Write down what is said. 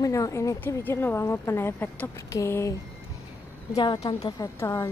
Bueno, en este vídeo no vamos a poner efectos porque ya bastante efectos.